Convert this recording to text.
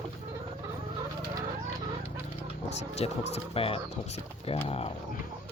67 68 69.